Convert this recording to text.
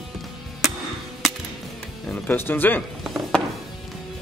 And the piston's in.